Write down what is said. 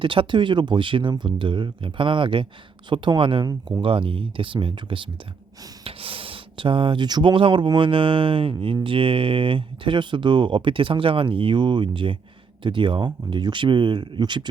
차트 위주로 보시는 분들 그냥 편안하게 소통하는 공간이 됐으면 좋겠습니다. 자, 이제 주봉상으로 보면은 이제 테조스도 업비트에 상장한 이후 이제 드디어 이제 60주